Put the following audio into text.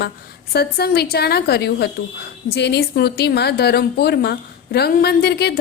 સત્સંગ વિચારણા કર્યું હતું, જેની સ્મૃતિમાં ધરમપુરમાં રંગમંદિર કે.